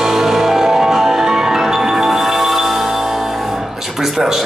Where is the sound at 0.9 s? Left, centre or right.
Centre.